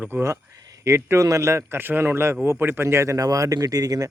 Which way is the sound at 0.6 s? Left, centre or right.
Right.